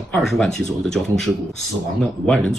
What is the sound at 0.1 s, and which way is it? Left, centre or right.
Speech, centre.